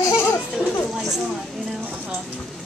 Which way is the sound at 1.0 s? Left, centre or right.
Centre.